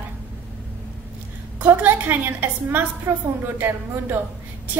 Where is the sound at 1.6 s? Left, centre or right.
Right.